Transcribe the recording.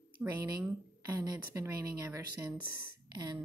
raining, and it's been raining ever since. And